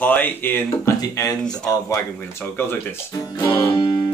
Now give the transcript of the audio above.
High in at the end of Wagon Wheel. So it goes like this. 1,